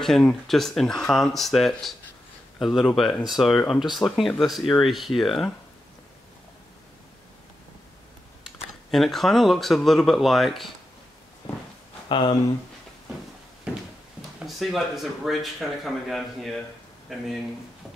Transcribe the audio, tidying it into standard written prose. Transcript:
Can just enhance that a little bit. And so I'm just looking at this area here, and it kind of looks a little bit like, you see like there's a ridge kind of coming down here, and then